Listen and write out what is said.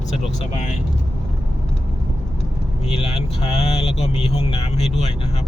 สะดวกสบาย มีร้านค้าแล้วก็มีห้องน้ำให้ด้วยนะครับ